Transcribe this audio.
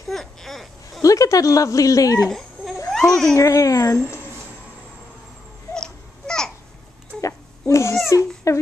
Look at that lovely lady holding your hand. Yeah. See?